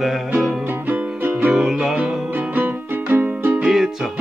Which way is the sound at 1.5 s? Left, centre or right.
Centre.